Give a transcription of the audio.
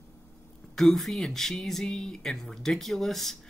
Goofy and cheesy and ridiculous.